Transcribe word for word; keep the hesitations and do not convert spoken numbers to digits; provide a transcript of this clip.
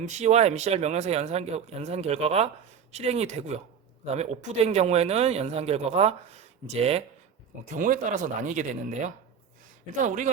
엠씨와 MCR 명령에서 연산, 연산 결과가 실행이 되고요. 그 다음에 off된 경우에는 연산 결과가 이제 경우에 따라서 나뉘게 되는데요. 일단 우리가